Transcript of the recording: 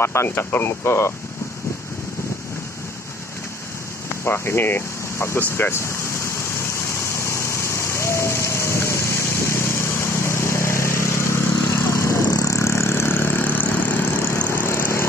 Jembatan Catur Muka. Wah, ini bagus guys.